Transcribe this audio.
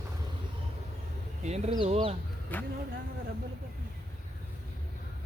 ಏನ್ರಿ ಇದು ಹೂವು? ಇಲ್ಲಿ ನೋಡ್ರಿ, ಹೆಂಗದ ರಬ್ಬಲ್.